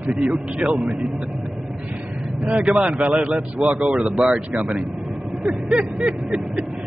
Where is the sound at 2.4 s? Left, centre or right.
Right.